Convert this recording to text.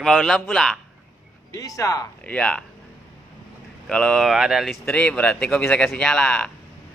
Bangun lampu lah. Bisa. Iya. Kalau ada listrik berarti kau bisa kasih nyala.